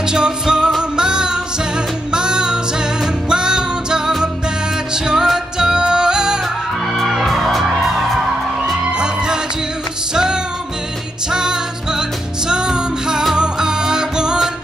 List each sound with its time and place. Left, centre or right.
0.1 s music: right
7.1 s music: centre
8.9 s music: right